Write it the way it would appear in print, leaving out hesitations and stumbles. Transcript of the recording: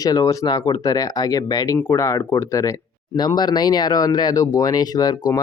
ಓವರ್ಸ್ನ ಹಾಕೊಡ್ತಾರೆ, ಹಾಗೆ ಬ್ಯಾಟಿಂಗ್ ಕೂಡ ಆಡ್ಕೊಡ್ತಾರೆ. ನಂಬರ್ 9 ಯಾರು ಅಂದರೆ ಅದು ಭುವನೇಶ್ವರ್ ಕುಮಾರ್.